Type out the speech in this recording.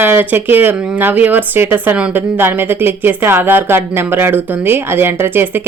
Check now your status అని ఉంటుంది. దాని మీద క్లిక్ చేస్తే ఆధార్ కార్డ్ నెంబర్ అడుగుతుంది. అది ఎంటర్ చేస్తే.